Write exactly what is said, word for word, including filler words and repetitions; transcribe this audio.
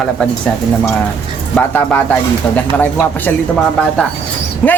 Kalapatids natin ng mga bata-bata dito dahil marami pumapasyal dito mga bata. Ngayon,